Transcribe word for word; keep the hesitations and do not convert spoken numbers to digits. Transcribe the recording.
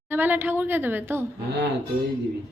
বেলা ঠাকুরকে দেবে তো? হ্যাঁ, তুই দিবি।